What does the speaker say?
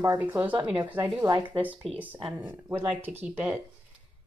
Barbie clothes, let me know, because I do like this piece and would like to keep it.